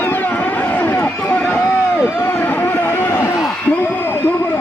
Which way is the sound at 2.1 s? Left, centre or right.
Left.